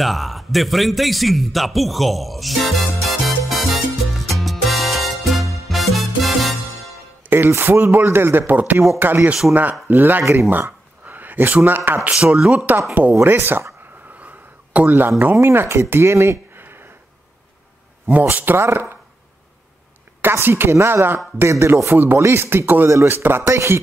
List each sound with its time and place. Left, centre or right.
0.0 s a sound: centre
7.2 s speech: right
12.1 s speech: centre
13.1 s speech: right
14.2 s a sound: right
15.3 s speech: right
18.3 s speech: right
20.2 s a woman's voice: right
21.9 s speech: right
22.2 s speech: right
22.8 s speech: right
23.1 s speech: right
23.4 s a man's voice: right